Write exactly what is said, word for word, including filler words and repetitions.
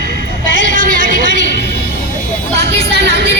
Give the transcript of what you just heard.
पहलगाम या ठिकाणी पाकिस्तान.